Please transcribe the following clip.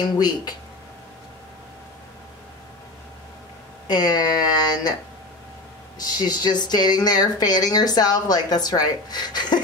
Week. And she's just standing there fanning herself like, that's right.